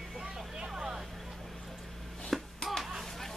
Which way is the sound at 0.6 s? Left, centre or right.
Centre.